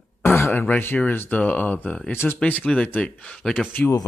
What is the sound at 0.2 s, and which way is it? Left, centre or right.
Throat clearing, left.